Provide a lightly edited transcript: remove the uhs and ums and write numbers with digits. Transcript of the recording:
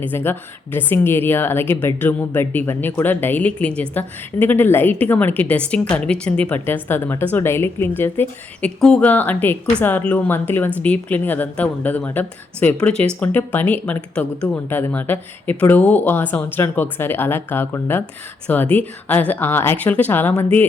నిజంగా dressing area, అలాగే bedroom, bed ఇవన్నీ కూడా డైలీ క్లీన్ చేస్తా. ఎందుకంటే లైట్గా మనకి డస్టింగ్ కనిపించింది పట్టేస్తుంది అనమాట. So daily clean చేస్తే ఎక్కువగా అంటే ఎక్కువ సార్లు monthly once deep cleaning అదంతా ఉండదు అనమాట. సో ఎప్పుడు చేసుకుంటే పని మనకి తగ్గుతూ ఉంటుంది అన్నమాట. ఎప్పుడో సంవత్సరానికి ఒకసారి అలా కాకుండా. సో అది యాక్చువల్గా చాలామంది.